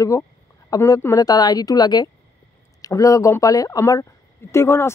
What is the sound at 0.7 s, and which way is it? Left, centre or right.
A woman's voice, left.